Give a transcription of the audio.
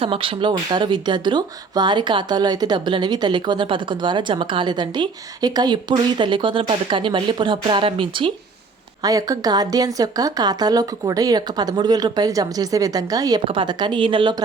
సమక్షంలో ఉంటారో విద్యార్థులు, వారి ఖాతాలో అయితే డబ్బులు అనేవి తల్లికి వందనం పథకం ద్వారా జమ కాలేదండి. ఇక ఇప్పుడు ఈ తల్లికి వందనం పథకాన్ని మళ్ళీ పునః ప్రారంభించి ఆ యొక్క గార్డియన్స్ యొక్క ఖాతాలోకి కూడా ఈ యొక్క 13,000 రూపాయలు జమ చేసే విధంగా ఈ యొక్క పథకాన్ని ఈ నెలలో.